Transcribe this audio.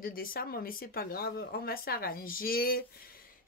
De décembre, mais c'est pas grave, on va s'arranger.